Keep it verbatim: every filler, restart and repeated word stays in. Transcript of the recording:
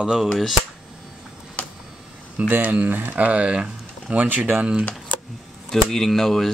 Those. Then uh, once you're done deleting those,